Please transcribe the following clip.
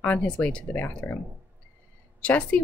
on his way to the bathroom. Jesse